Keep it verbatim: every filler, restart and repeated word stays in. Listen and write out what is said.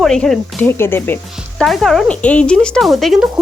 এখানে ঢেকে দেবে, তার কারণ এই জিনিসটা হতে কিন্তু।